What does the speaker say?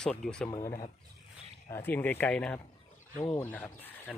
สดอยู่เสมอนะครับ ที่เห็นไกลๆนะครับนู่นนะครับนั่น